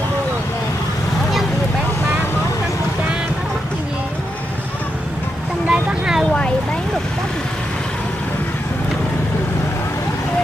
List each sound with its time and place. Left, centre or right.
5.7 s vehicle: centre